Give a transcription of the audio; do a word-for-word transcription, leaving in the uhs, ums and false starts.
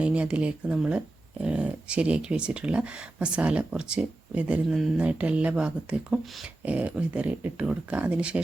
ഇനി അതിലേക്ക് നമ്മൾ ശരിയാക്കി വെച്ചിട്ടുള്ള മസാല കുറച്ച് വിതറി നന്നായിട്ട് എല്ലാ ഭാഗത്തേക്കും വിതറി ഇട്ട് കൊടുക്കുക. അതിന് ശേഷം.